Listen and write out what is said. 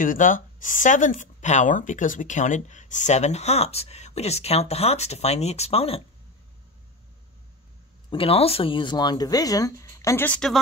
To the seventh power, because we counted 7 hops. We just count the hops to find the exponent. We can also use long division and just divide.